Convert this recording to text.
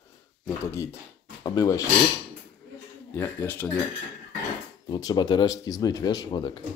No to git. A myłeś się już? Nie, jeszcze nie. No trzeba te resztki zmyć, wiesz, Włodek.